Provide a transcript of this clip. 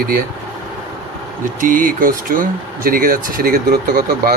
দিয়ে, যে টি equals to যেদিকে যাচ্ছে সেদিকে দূরত্ব কত?